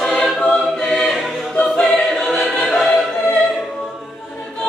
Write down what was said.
Algún día tu filo de rebeldía.